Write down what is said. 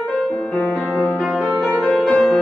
(no speech)